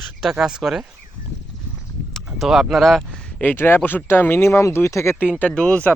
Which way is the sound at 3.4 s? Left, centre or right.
Left.